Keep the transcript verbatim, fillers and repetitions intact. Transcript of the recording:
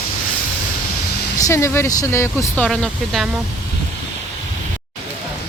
Ще не вирішили, яку сторону підемо.